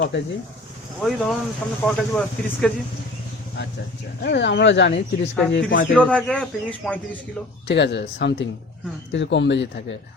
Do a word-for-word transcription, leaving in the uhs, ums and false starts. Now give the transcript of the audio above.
ক কেজি? ওই ধরুন সামনে ক কেজি বা তিরিশ কেজি। আচ্ছা আচ্ছা, এই আমরা জানি তিরিশ কেজি, তিরিশ কিলো পঁয়ত্রিশ থাকে, তিরিশ পঁয়ত্রিশ কিলো। ঠিক আছে, সামথিং হুম। কিছু কম বেশি থাকে।